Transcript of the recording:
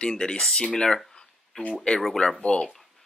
That is similar to a regular bulb.